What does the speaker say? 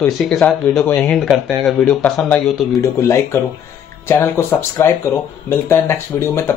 तो इसी के साथ वीडियो को यहीं एंड करते हैं। अगर वीडियो पसंद आई हो तो वीडियो को लाइक करो, चैनल को सब्सक्राइब करो। मिलता है नेक्स्ट वीडियो में, तब।